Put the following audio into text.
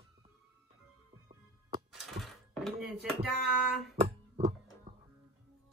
Bininjidaa.